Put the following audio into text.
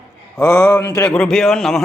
ఓం శ్రీ గురుభ్యో నమః.